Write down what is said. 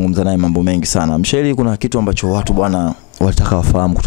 Zungumza naye mambo mengi sana. Mshairi, kuna kitu ambacho watu bwana walitaka wafahamu.